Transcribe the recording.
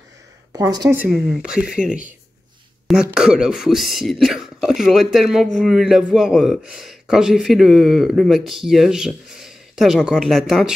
Pour l'instant, c'est mon préféré. Ma colle à faux cils. J'aurais tellement voulu l'avoir quand j'ai fait le maquillage. Putain, j'ai encore de la teinture.